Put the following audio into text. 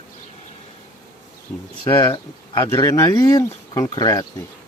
Це адреналін конкретний.